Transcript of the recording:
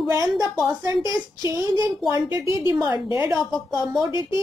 When the percentage change in quantity demanded of a commodity.